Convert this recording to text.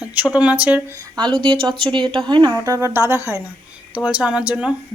ছোটো মাছের আলু দিয়ে চচ্চড়ি যেটা হয় না, ওটা আবার দাদা খায় না, তো বলছে আমার জন্য।